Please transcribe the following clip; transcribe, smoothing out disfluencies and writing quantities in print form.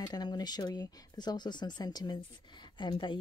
And I'm going to show you, there's also some sentiments that you